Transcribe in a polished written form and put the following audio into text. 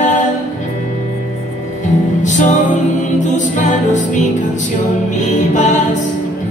Son tus manos mi canción, mi paz.